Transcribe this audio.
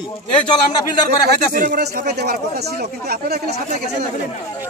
এই জল আমরা ফিল্টার করে খাইতেছি। করে সাপ্লাই দেওয়ার কথা ছিল, কিন্তু আপনারা এখানে সাপ্লাই গেছে না কেন?